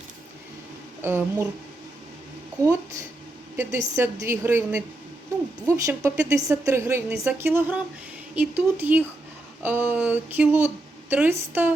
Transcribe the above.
Муркот 52 гривни. Ну, в общем, по 53 гривни за кілограм. І тут їх кіло 300.